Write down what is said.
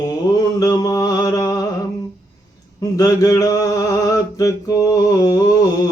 मारा दगडात.